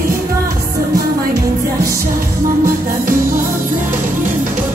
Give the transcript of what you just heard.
Să mă mai minți așa, mama ta nu mă vrea.